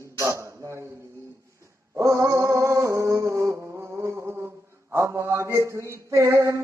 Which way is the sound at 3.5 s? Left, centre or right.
Right.